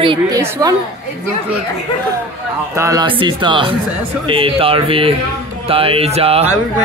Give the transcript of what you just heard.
Read this one. Täällä sitä ei tarvi taija.